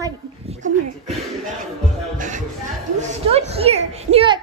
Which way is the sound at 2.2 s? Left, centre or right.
Right.